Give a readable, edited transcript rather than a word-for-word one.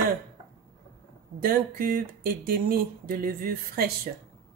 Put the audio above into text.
D'un cube et demi de levure fraîche.